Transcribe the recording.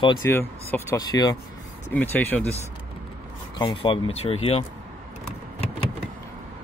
Sides here, soft touch here. It's imitation of this carbon fiber material here.